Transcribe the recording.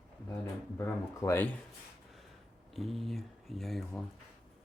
Далі беремо клей, і я його.